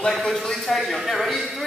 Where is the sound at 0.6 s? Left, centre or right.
Centre.